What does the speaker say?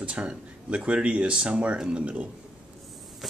Return. Liquidity is somewhere in the middle.